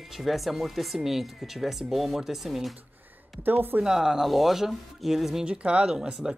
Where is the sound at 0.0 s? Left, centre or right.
Centre.